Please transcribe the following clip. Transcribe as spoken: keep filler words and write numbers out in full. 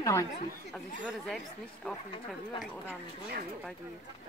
Neunzig. Also ich würde selbst nicht auf einen Tervuren oder einen Gröni, weil die.